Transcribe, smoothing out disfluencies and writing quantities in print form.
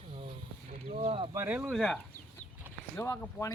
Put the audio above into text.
ભરેલું છે. જોવા કે પાણી.